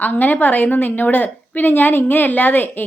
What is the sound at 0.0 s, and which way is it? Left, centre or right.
A woman's voice, left.